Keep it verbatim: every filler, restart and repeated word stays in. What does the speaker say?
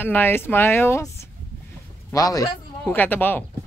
Nice, Miles. Volley. Who got the ball?